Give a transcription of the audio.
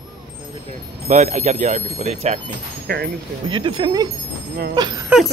Have a good day. But I got to get out of here before they attack me. I understand. Will you defend me? No.